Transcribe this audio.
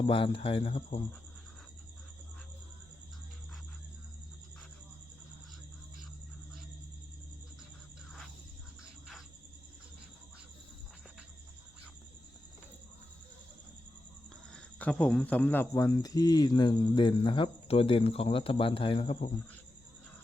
บาลไทยนะครับผม ครับผมสำหรับวันที่1เด่นนะครับ ตัวเด่นของรัฐบาลไทยนะครับผม